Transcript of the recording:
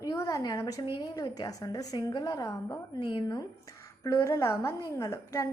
U തന്നെയാണ്, പക്ഷെ മീനിങ്ങിൽ വ്യത്യാസമുണ്ട്. സിംഗുലർ ആകുമ്പോൾ നീന്നും പ്ലൂറൽ ആകുമ്പോൾ നിങ്ങളും.